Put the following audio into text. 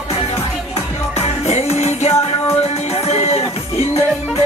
Hey girl, when you say in the.